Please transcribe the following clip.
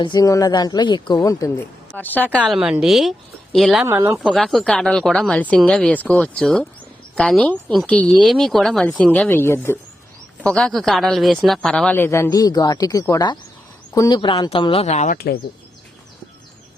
Mulching ఉన్న దాంట్లో ఎక్కువ ఉంటుంది. వర్షాకాలం అండి, ఇలా మనం పొగాకు కాడలు కూడా మల్సింగ్గా వేసుకోవచ్చు. కానీ ఇంక ఏమీ కూడా మల్సింగ్గా వేయొద్దు. పొగాకు కాడలు వేసినా పర్వాలేదండి. ఈ ఘాటుకి కూడా కొన్ని ప్రాంతంలో రావట్లేదు.